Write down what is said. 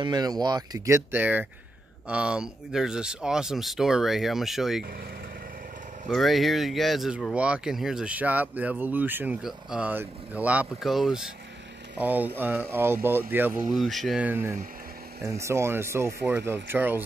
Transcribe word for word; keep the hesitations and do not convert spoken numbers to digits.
Minute walk to get there. Um, there's this awesome store right here. I'm gonna show you. But right here, you guys, as we're walking, here's a shop, the Evolution uh, Galapagos, all uh, all about the evolution and and so on and so forth of Charles.